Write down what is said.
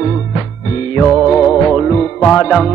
Iyo lu Padang.